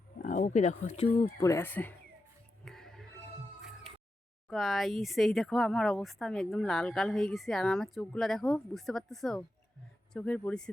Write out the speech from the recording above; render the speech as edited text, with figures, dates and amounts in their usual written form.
ওকে দেখো চুপ করে আছে। গাইস এই দেখো আমার অবস্থা, আমি একদম লাল কাল হয়ে গেছি। আর আমার চোখগুলো দেখো, বুঝতে পারতেছো চোখের পরিস্থিতি।